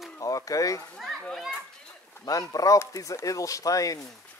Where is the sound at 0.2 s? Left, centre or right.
Left.